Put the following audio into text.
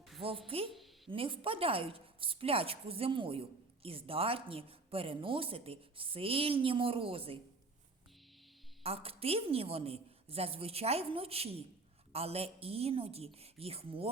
Вовки не впадають в сплячку зимою і здатні переносити сильні морози. Активні вони зазвичай вночі, але іноді їх можна.